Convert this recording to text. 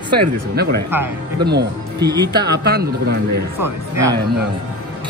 スタイルですよね、これ。はい。でも、ピーター・アタンのところなんで。そうですね。はい、もう。